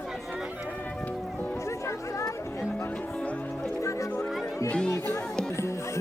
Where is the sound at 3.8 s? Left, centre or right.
Left.